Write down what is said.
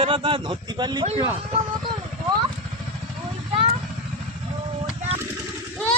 ধরতে পারলি। ওই লম্বা মতন ওইটা।